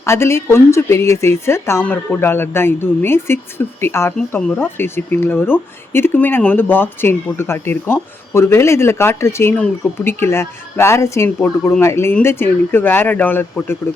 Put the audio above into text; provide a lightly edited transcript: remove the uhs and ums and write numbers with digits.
அதுலேயே கொஞ்சம் பெரிய சைஸு தாமரைப்பூ டாலர் தான் இதுவுமே. 650, 650 ரூபா ஃப்ரீ ஷிப்பிங்கில் வரும். இதுக்குமே நாங்கள் வந்து பாக்ஸ் செயின் போட்டு காட்டியிருக்கோம். ஒருவேளை இதில் காட்டுற செயின் உங்களுக்கு பிடிக்கல, வேறு செயின் போட்டு கொடுங்க, இல்லை இந்த செயினுக்கு வேறு டாலர் போட்டு கொடுங்க.